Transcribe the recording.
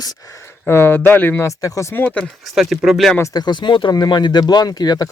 Далі в нас техосмотр. Кстати, проблема з техосмотром, нема ніде бланків. Я так.